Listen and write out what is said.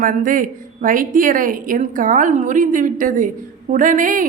வந்து, வைத்தியரே, என் கால் முறிந்து விட்டது. உடனே.